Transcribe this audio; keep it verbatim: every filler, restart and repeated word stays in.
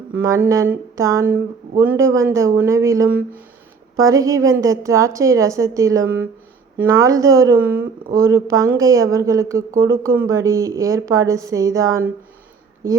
மன்னன் தான் உண்டு வந்த உணவிலும் பருகி வந்த திராட்சை ரசத்திலும் நாள்தோறும் ஒரு பங்கை அவர்களுக்கு கொடுக்கும்படி ஏற்பாடு செய்தான்.